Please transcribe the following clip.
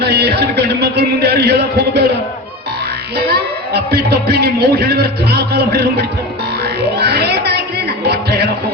ನಾ ಎಷ್ಟಿನ ಗಂಡು ಮಕ್ಕಳ ಮುಂದೆ ಯಾರು ಹೇಳಕ್ ಹೋಗಬೇಡ. ಅಪ್ಪಿ ತಪ್ಪಿ ನಿಮ್ಮ ಅವ್ವ ಹೇಳಿದ್ರೆ ಕಾಲ ಕಾಲ ಬೈರಂಗ್ ಬಿಡ್ತಾರೆ. ಒಟ್ಟ ಹೇಳಕ್.